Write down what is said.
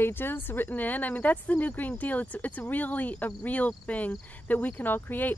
Pages written in. I mean, that's the New Green Deal. It's really a real thing that we can all create.